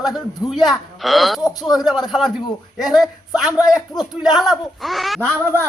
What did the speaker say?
করে ধুইয়া চোখ চোখ করে আবার খাবার দিব। এরে আমরা এক পুরো তুইলে হালাবো না বাবা।